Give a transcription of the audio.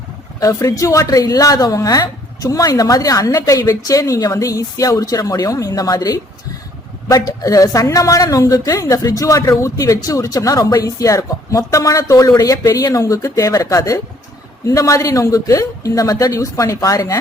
Fridge water இல்லாதவங்க சும்மா இந்த மாதிரி அன்னக்கை வச்சே நீங்க வந்து ஈஸியா உரிச்சிட முடியும் இந்த மாதிரி. பட் சன்னமான நொங்குக்கு இந்த ஃப்ரிட்ஜ் வாட்டர் ஊத்தி வச்சு உரிச்சோம்னா ரொம்ப ஈஸியா இருக்கும். மொத்தமான தோலுடைய பெரிய நொங்குக்கு தேவை இருக்காது. இந்த மாதிரி நொங்குக்கு இந்த மெத்தட் யூஸ் பண்ணி பாருங்க.